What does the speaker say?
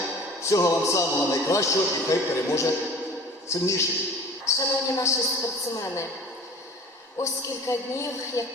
Всього вам самого найкращого і хай переможе сильніший. Шановні наші спортсмени, ось кілька днів, як